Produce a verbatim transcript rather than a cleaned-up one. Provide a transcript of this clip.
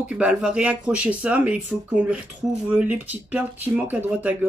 Donc bah, elle va réaccrocher ça, mais il faut qu'on lui retrouve les petites perles qui manquent à droite à gauche.